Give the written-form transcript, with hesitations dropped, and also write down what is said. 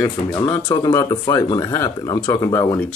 Infamy. I'm not talking about the fight when it happened. I'm talking about when he